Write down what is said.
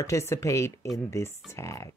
Participate in this tag.